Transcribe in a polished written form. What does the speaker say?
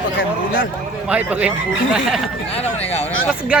May pagkay bunal. Kusgan.